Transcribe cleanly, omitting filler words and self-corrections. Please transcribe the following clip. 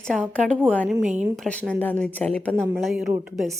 ചാവക്കാട് പോകാൻ മെയിൻ പ്രശ്നം എന്താണെന്ന് വെച്ചാൽ ഇപ്പം നമ്മളെ ഈ റൂട്ട് ബസ്.